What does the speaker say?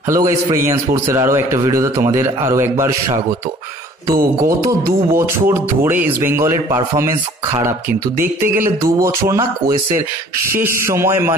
Hello guys, প্রেয়ান স্পোর্টসের আরও একটা ভিডিওতে তোমাদের আরও একবার স্বাগত। তো গত 2 বছর ধরে ইস্ট বেঙ্গলের পারফরমেন্স খারাপ, কিন্তু দেখতে গেলে 2 বছর না, কোয়েসের শেষ সময়।